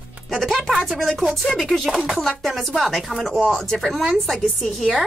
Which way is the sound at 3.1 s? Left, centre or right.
Centre.